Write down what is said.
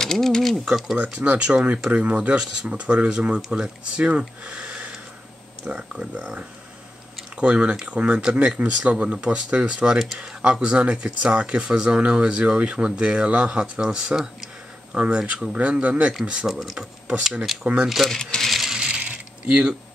Uuu, kako leti. Znači, ovo mi je prvi model što smo otvorili za moju kolekciju. Tako da, ko ima neki komentar, nek mi slobodno postavi, u stvari, ako zna neke cake, fazone u vezi ovih modela Hot Wheelsa, američkog brenda, nek mi slobodno postavi neki komentar. Ili